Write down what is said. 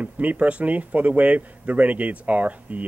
Me personally, for the wave, the Renegades are the